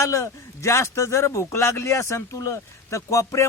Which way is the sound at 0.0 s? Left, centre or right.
Left.